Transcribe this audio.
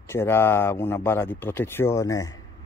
C'era una barra di protezione.